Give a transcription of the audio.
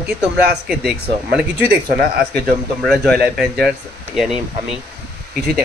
কি তোমরা আজকে দেখছো, মানে কিছুই দেখছো না আজকে। তোমরা জয় লাইফ ভেঞ্চার্স, yani আমি কিছুই।